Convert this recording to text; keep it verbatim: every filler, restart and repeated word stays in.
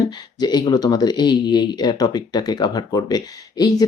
যে এইগুলো তোমাদের এই এই টপিকটাকে কভার করবে। এই যে।